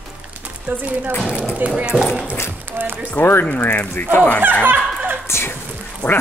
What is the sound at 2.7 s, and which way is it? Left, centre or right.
Speech, right.